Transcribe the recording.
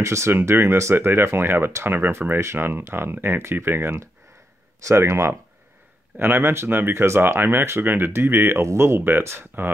Interested in doing this, they definitely have a ton of information on ant keeping and setting them up. And I mentioned them because I'm actually going to deviate a little bit.